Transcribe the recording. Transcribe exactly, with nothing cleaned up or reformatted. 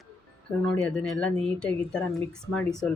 ನೋಡಿ, ಅದನ್ನೆಲ್ಲ ನೀಟಾಗಿ ಈ ಥರ ಮಿಕ್ಸ್ ಮಾಡಿ ಸ್ವಲ್ಪ.